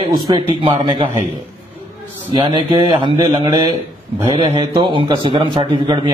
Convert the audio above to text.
उस पर टिक मारने का है ये, यानी कि अंधे लंगड़े बहरे हैं तो उनका सदरम सर्टिफिकेट भी।